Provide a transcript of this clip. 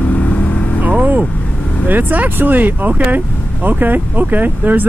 Oh, it's actually, okay. There's